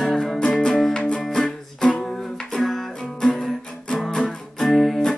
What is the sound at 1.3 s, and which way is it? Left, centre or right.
Music, centre.